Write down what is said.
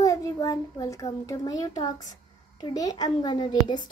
Everyone, welcome to Mayu Talks. Today I'm gonna read a